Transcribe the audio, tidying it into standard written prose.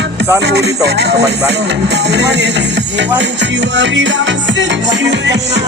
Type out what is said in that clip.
Saan po dito? Sa baybay?